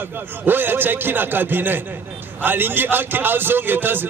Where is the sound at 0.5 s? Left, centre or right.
Right.